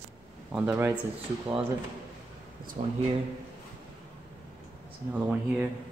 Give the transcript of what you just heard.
On the right is a shoe closet. There's one here. There's another one here.